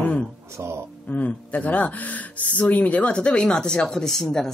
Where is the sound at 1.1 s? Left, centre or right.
Left.